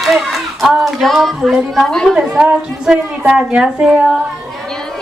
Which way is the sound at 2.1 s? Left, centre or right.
Centre.